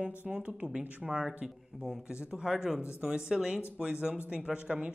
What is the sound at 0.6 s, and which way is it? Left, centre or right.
Speech, centre.